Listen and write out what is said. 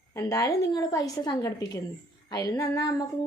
എന്തായാലും നിങ്ങൾ പൈസ സംഘടിപ്പിക്കുന്നു. അതിൽ നിന്നാൽ നമുക്ക്.